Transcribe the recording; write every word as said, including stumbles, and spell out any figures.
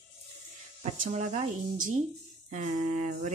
பச்சை மிளகா, இஞ்சி, ஒரே.